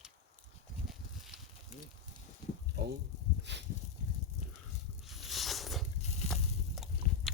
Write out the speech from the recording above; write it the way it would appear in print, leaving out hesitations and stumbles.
어우.